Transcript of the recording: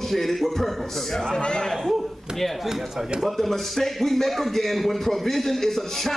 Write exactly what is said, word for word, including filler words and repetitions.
Associated with purpose. Yes. But the mistake we make again when provision is a challenge.